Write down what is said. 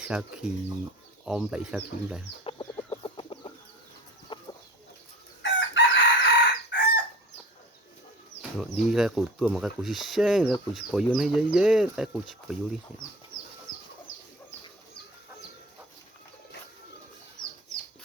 Sab khi ob nplaim, ib sab khi ib nplaim. Dib qaib qus tuaj mas qaib qus sib seeb, qaib qus tsis pom yus ne, ye ye, qaib qus tsis pom yus li.